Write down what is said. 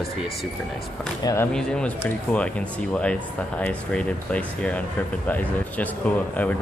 To be a super nice park. Yeah, that museum was pretty cool. I can see why it's the highest rated place here on TripAdvisor. It's just cool. I would